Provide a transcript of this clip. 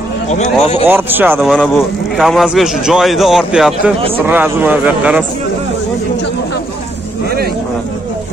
Hozir ortishadi mana bu KAMAZga shu joyida ortyapti. Sirasi mana bu yoqqa qarab.